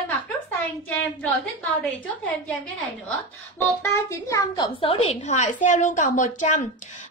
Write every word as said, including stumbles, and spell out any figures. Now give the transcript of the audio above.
Mặc rất sang cho em. Rồi thích body chốt thêm cho em cái này nữa. Một ba chín lăm cộng số điện thoại, sale luôn còn một trăm.